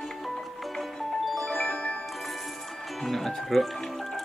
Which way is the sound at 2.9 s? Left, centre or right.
Centre.